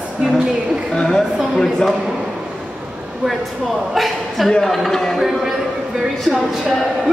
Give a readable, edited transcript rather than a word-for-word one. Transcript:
Unique. For example? We're tall. Yeah, man. We're very, very cultured.